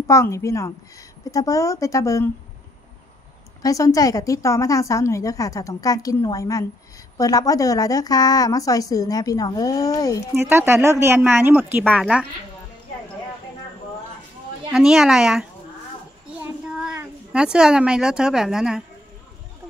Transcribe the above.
ป้องนี่พี่น้อง ไปตาเบิงไปตาเบิง ใผสนใจก็ติดต่อมาทางสาวหนุ่ยเด้อค่ะ ถ้าต้องการกินหน่วยมัน เปิดรับออเดอร์แล้วเด้อค่ะ มาซอยซื้อแหน่พี่น้องเอ้ย นี่ตั้งแต่เลิกเรียนมานี่หมดกี่บาทละ อันนี้อะไรอะ เหรียญทอง แล้วเสื้อทำไมเลอะเทอะแบบนั้นน่ะ